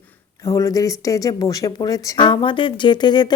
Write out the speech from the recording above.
হলুদের স্টেজে বসে পড়েছে। আমাদের যেতে যেতে।